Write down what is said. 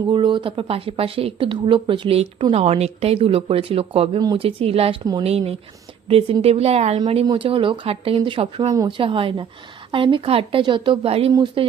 গুঁড়ো, তারপর পাশে পাশে একটু ধুলো পড়েছিল, একটু না অনেকটাই ধুলো পড়েছিল। কবে মুছেছি লাস্ট মনেই নেই। ড্রেসিং টেবিল আর আলমারি মোছা হলেও খাটটা কিন্তু সবসময় মোছা হয় না। আর আমি খাটটা যতবারই মুছতে